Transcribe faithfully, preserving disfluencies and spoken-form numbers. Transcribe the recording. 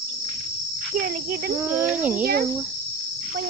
Chưa là chưa đến chiều. Nhìn dễ thương quá.